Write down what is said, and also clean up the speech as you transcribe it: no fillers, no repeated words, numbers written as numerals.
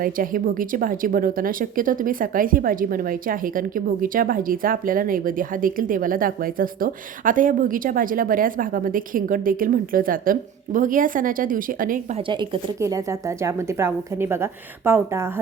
आहे. भोगीची भाजी बनवताना शक्यतो तुम्ही सकाळीच ही भाजी बनवायची आहे, कारण की भोगीच्या भाजीचा आपल्याला नैवेद्य हा देखील देवाला दाखवायचा असतो. आता या भोगीच्या भाजीला बऱ्याच भागामध्ये खेंगट देखील म्हटलं जातं. भोगी या सणाच्या दिवशी अनेक भाज्या एकत्र केल्या जातात, ज्यामध्ये प्रामुख्याने बघा पावटा,